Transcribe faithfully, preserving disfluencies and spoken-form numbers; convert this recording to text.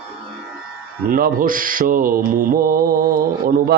নভস্য মুমো। অনুবাদ।